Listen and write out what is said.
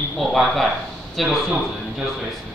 或 WiFi，这个数值你就随时。